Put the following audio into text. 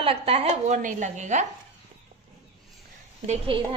लगता है वो नहीं लगेगा। देखिए इधर।